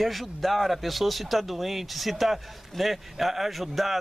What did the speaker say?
Ajudar a pessoa se está doente, se está, né, ajudar.